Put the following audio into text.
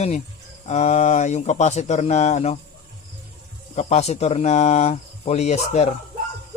Yun eh. Yung capacitor na ano, capacitor na polyester.